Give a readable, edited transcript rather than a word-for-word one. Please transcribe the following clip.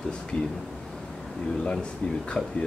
The skin, you lance, you cut here.